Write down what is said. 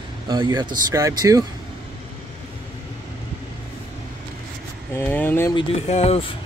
You have to subscribe to. And then we do have